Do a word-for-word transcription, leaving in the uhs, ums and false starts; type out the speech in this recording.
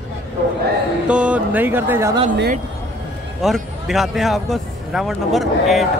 तो नहीं करते ज़्यादा लेट और दिखाते हैं आपको रावण नंबर एट।